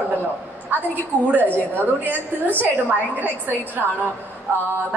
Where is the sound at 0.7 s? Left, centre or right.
Right.